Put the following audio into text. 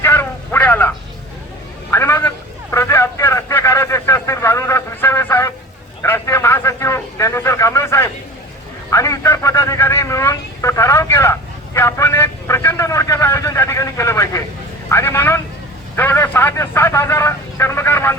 विचार पुढे आला आणि मग प्रदेश आमचे राष्ट्रीय कार्याध्यक्ष असतील भानुदास विसावे साहेब, राष्ट्रीय महासचिव ज्ञानेश्वर कांबळे साहेब आणि इतर पदाधिकारी मिळून तो ठराव केला की आपण एक प्रचंड मोर्चाचं आयोजन त्या ठिकाणी केलं पाहिजे. आणि म्हणून जवळजवळ 6,000 ते 7,000 चर्मकार.